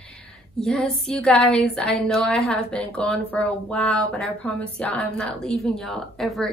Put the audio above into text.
Yes, you guys, I know I have been gone for a while, but I promise y'all I'm not leaving y'all ever.